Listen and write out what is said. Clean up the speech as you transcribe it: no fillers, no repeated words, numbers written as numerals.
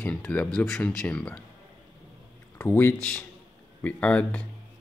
To the absorption chamber, to which we add